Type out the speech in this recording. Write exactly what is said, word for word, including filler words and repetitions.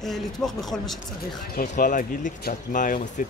לתמוך בכל מה שצריך. עכשיו את יכולה להגיד לי קצת מה היום עשית?